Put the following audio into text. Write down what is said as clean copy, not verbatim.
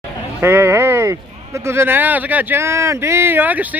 Hey, hey, hey. Look who's in the house. I got John D. Augustine.